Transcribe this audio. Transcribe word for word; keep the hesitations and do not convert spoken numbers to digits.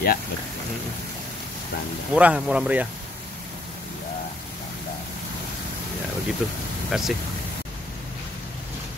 Ya, betul. Hmm. Standar. Murah, murah meriah. Ya, standar. Ya, begitu. Terima kasih.